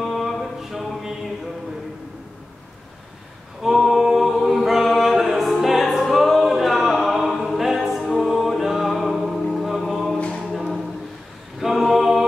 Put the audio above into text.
Lord, show me the way. Oh, brothers, let's go down, come on down, come on.